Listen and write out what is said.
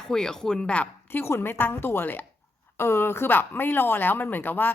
คุยกับคุณแบบที่คุณไม่ตั้งตัวเลยอะ เออ คือแบบไม่รอแล้วมันเหมือนกับว่า